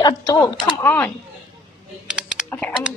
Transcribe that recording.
Adult, come on. Okay, I'm.